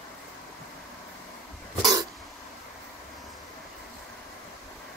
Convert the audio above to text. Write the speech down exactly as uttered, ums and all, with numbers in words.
(no speech)